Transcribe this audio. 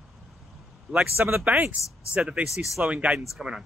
Like some of the banks said that they see slowing guidance coming on.